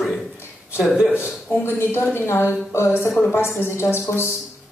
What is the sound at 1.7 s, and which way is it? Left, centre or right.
A woman's voice, left.